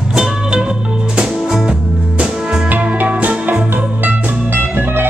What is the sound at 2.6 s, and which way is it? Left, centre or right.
Music, right.